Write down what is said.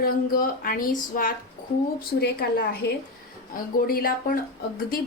रंग आणि स्वाद खूप सुरेख आला आहे. गोडीला पण अगदी.